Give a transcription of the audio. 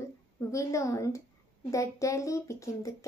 We learned that Delhi became the